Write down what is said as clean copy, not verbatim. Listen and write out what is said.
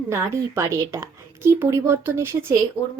নারী পারে এটা। কি পরিবর্তন এসেছে ওর।